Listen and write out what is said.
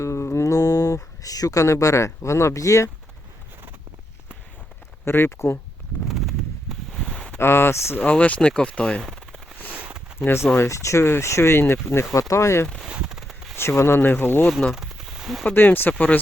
Ну, щука не бере. Вона б'є рибку, але ж не ковтає. Не знаю, що їй не хватає, чи вона не голодна. Ну, подивимося по.